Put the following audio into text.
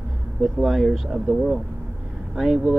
with liars of the world. I will.